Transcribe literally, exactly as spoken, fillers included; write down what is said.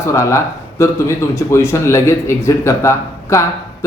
आला तर तुम्ही तुमची पोझिशन लगेच एक्झिट करता का? तर?